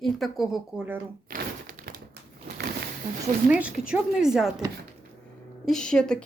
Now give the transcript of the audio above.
І такого кольору. Так що знижки, чого б не взяти? І ще такі.